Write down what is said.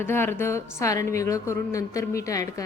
अर्ध अर्ध सारण वेगळं करून नंतर मीठ ॲड करा.